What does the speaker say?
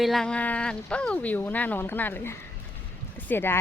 เวลางานเป้าวิวน่านอนขนาดเลย เสียดาย